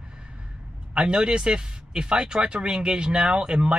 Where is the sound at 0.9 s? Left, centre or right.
Right.